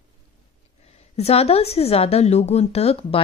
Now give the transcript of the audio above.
ज़्यादा से ज़्यादा लोगों तक।